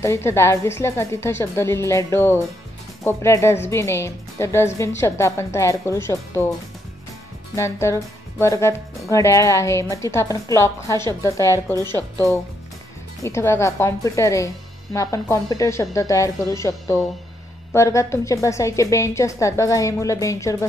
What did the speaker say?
तर इथं दार दिसलं का, तिथं शब्द लिहिलेला आहे डोर. कोपऱ्यात डस्टबिन आहे, तर डस्टबिन शब्द आपण तयार करू शकतो. नंतर वर्गात घड्याळ आहे, मग तिथं आपण क्लॉक हा शब्द तयार करू शकतो. इथं बघा कॉम्प्युटर आहे, मग आपण कॉम्प्युटर शब्द तयार करू शकतो. वर्गात तुमचे बसायचे बेंच असतात, बघा हे मुलं बेंचवर.